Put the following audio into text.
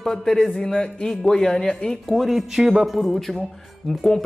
Teresina e Goiânia e Curitiba por último, com